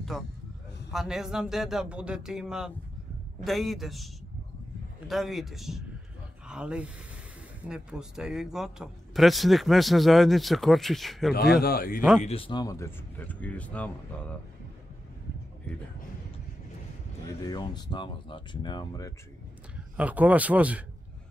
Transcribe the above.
To. Pa ne znam gde da bude ti ima da ideš, da vidiš. Ali ne pustaju i gotovo. Predsednik mesne zajednice Korčić, jel bio? Da, ide s nama, dečko ide s nama, da. Ide. Ide i on s nama, znači nemam reči. A ko vas vozi?